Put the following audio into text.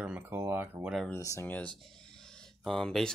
Or Mecolock or whatever this thing is. Basically.